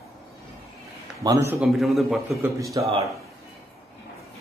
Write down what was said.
মানুষ ও কম্পিউটারের মধ্যে পার্থক্য, পৃষ্ঠা 8।